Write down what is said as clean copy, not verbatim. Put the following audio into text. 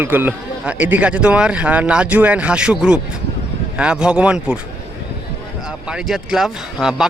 করলো। এদিকে আছে তোমার নাজু and Hasu group, হ্যাঁ, ভগবানপুর, পারিজাত ক্লাব।